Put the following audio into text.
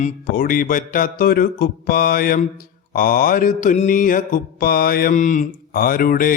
പൊടി പറ്റാത്തൊരു കുപ്പായം, ആര് തുന്നിയ കുപ്പായം, ആരുടെ?